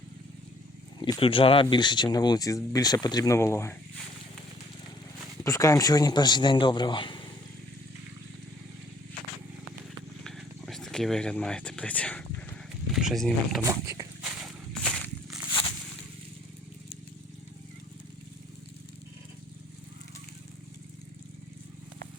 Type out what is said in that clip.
І тут жара більше, ніж на вулиці, більше потрібно вологи. Пускаємо сьогодні перший день добрива. Ось такий вигляд має теплиця. Ще знімемо томатик.